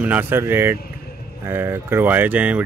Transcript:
मुनासिब रेट करवाए जाएँ।